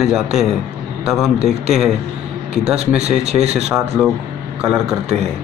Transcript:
जाते हैं तब हम देखते हैं कि 10 में से 6 से 7 लोग कलर करते हैं।